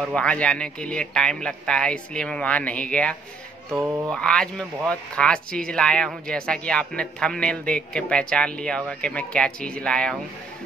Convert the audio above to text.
और वहाँ जाने के लिए टाइम लगता है, इसलिए मैं वहाँ नहीं गया। तो आज मैं बहुत ख़ास चीज़ लाया हूँ, जैसा कि आपने थंबनेल देख के पहचान लिया होगा कि मैं क्या चीज़ लाया हूँ।